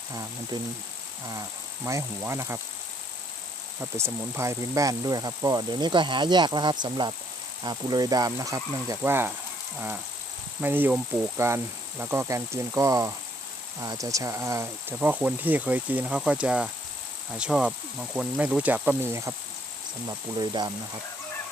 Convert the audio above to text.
มันเป็น ไม้หัวนะครับ ก็เป็นสมุนไพรพื้นบ้านด้วยครับ ก็เดี๋ยวนี้ก็หายากแล้วครับสำหรับ ปูเลยดามนะครับ เนื่องจากว่า ไม่นิยมปลูกกัน แล้วก็การกินก็ อาจจะเฉพาะคนที่เคยกินเขาก็จะ ชอบบางคนไม่รู้จักก็มีครับ สำหรับปูเลยดามนะครับ